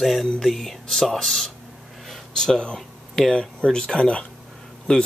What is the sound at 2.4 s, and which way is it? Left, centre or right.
Speech, centre.